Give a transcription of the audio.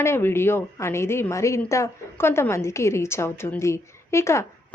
Video అనేది మరింత కొంతమందికి రీచ్ అవుతుంది. ఇక.